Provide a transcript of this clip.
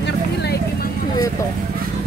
Ngerti lah iki. Piye to?